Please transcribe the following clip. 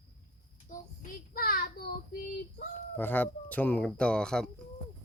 มาครับ ชมกันต่อครับ